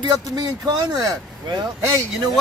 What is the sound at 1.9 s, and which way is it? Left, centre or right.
Speech, right.